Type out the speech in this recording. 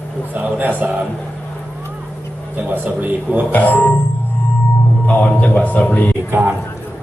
ลูกสาวหัวหน้าศาล จังหวัดสระบุรีผู้บังคับการ ภูธรจังหวัดสระบุรีกลาง